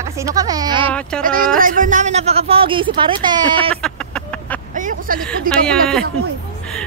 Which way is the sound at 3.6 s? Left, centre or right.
Centre.